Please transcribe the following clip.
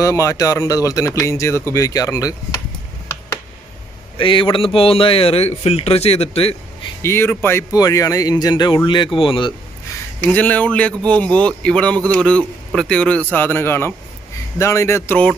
മാറ്റാറുണ്ട്, അതുപോലെ തന്നെ ക്ലീൻ ചെയ്തൊക്കെ ഉപയോഗിക്കാറുണ്ട്. ഇവിടെ നിന്ന് പോകുന്ന എയർ ഫിൽട്ടർ ചെയ്തിട്ട് ഈ ഒരു പൈപ്പ് വഴിയാണ് എഞ്ചിന്റെ ഉള്ളിലേക്ക് പോകുന്നത്. എഞ്ചിന്റെ ഉള്ളിലേക്ക് പോകുമ്പോൾ ഇവിടെ നമുക്ക് ഒരു പ്രത്യേക ഒരു സാധനം കാണാം. ഇതാണ് ഇതിന്റെ ത്രോട്ടിൽ.